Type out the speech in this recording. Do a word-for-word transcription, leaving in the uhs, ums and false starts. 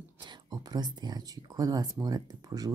Oprostite, ja ću i kod vas morat da požurim.